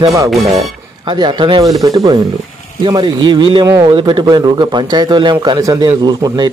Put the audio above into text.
బాగుండే, అది అట్లనే వదిలిపెట్టిపోయిండు. ఇక మరి ఈ వీళ్ళేమో వదిలిపెట్టిపోయిండ్రు. ఇక పంచాయతీ వాళ్ళేమో కనీసం దీన్ని చూసుకుంటున్నాయి.